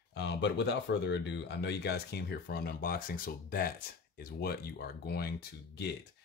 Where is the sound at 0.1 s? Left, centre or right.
Left.